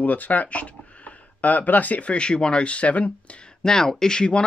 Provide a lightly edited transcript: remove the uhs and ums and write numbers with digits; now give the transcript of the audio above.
All attached. But that's it for issue 107. Now, issue